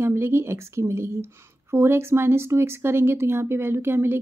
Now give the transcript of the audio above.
क्या मिलेगी, x की मिलेगी। 4x minus 2x करेंगे तो यहाँ पे वैल्यू क्या मिलेगी?